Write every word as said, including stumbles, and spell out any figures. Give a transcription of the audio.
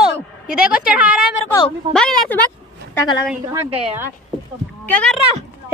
ये देखो चढ़ा रहा है मेरे को, भाग इधर से भाग, टाका लगा भाग गया यार। क्या कर रहा?